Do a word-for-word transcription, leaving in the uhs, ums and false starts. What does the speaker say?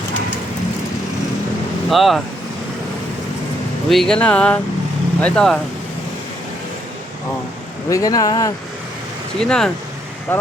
Ah. Uwi ka na ha. Ah, ito ah. Oh, uwi ka na ha. Sige na.